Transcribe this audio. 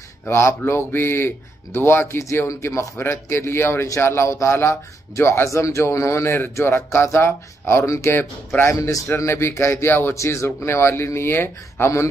आप लोग भी दुआ कीजिए उनकी मग़फ़िरत के लिए। और इंशाअल्लाह ताला जो अज़म जो उन्होंने जो रखा था और उनके प्राइम मिनिस्टर ने भी कह दिया, वो चीज़ रुकने वाली नहीं है। हम उन।